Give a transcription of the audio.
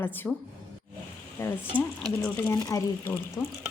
തിളച്ച് അതിലോട്ട് ഞാൻ അരി ഇട്ട് കൊടുത്തു.